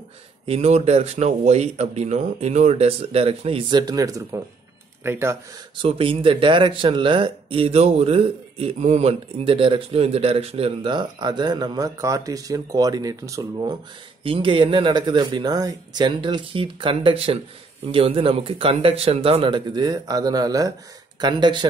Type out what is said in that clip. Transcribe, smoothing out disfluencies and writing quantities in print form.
இன்னொரு டைரக்ஷனை ஒய் அப்படின்னும், இன்னொரு டைரக்ஷனை இசட்னு எடுத்திருக்கோம், ரைட்டா? ஸோ இப்போ இந்த டைரக்ஷனில் ஏதோ ஒரு மூவ்மெண்ட் இந்த டைரக்ஷன்லையும் இந்த டைரக்ஷன்லையும் இருந்தால் அதை நம்ம கார்டீசியன் கோஆர்டினேட்னு சொல்லுவோம். இங்கே என்ன நடக்குது அப்படின்னா general heat conduction, இங்கே வந்து நமக்கு கண்டக்ஷன் தான் நடக்குது. அதனால கண்டக்ஷன்.